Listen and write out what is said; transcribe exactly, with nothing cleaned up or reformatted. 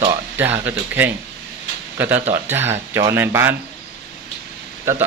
Tỏ ra cái tự khen cái ta tỏ ra cho nên ban ta tỏ.